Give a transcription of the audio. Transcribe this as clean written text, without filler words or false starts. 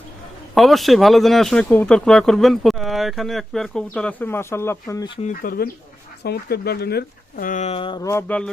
অবশ্যই ভালো জেনারেশনের কবুতর ক্রয় করবেন। এখানে এক পেয়ার কবুতর আছে, মাশাআল্লাহ, আপনার নিশ্চয় নিতে পারবেন। চমৎকার ব্লাডলাইনের, র ব্লাড।